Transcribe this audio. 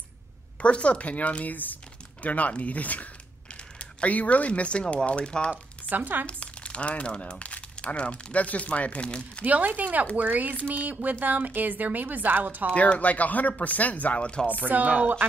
Personal opinion on these, they're not needed. Are you really missing a lollipop? Sometimes. I don't know. That's just my opinion. The only thing that worries me with them is they're made with xylitol. They're like 100% xylitol, pretty much.